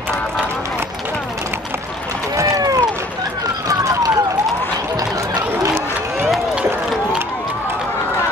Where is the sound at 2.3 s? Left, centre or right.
Right.